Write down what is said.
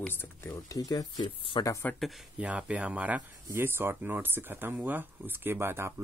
पूछ सकते हो, ठीक है। फिर फटाफट यहाँ पे हमारा ये शॉर्ट नोट्स खत्म हुआ। उसके बाद आप।